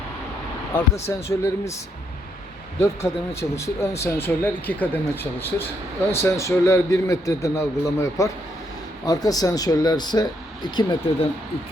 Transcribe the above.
Arka sensörlerimiz 4 kademe çalışır. Ön sensörler 2 kademe çalışır. Ön sensörler 1 metreden algılama yapar. Arka sensörler ise 2 metreden.